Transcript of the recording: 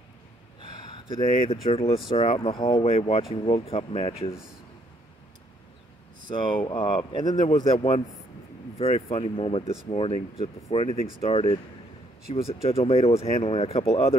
Today, the journalists are out in the hallway watching World Cup matches. So, and then there was that one very funny moment this morning, just before anything started. Judge Olmedo was handling a couple other